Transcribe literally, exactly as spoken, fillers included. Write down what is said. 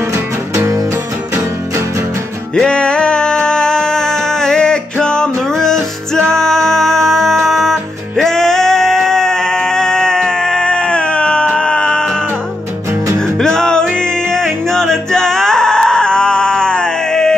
Yeah, here come the rooster. Yeah. No, he ain't gonna die.